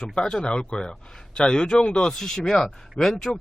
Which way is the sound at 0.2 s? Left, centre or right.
Centre.